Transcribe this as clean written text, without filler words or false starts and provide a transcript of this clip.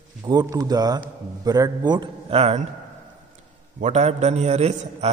Go to the breadboard, and what I have done here is I